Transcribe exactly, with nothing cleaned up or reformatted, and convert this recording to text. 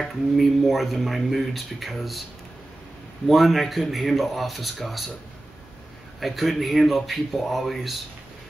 Me more than my moods because, one, I couldn't handle office gossip. I couldn't handle people always.